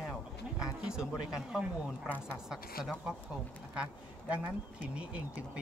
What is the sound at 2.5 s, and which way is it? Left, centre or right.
Speech, centre.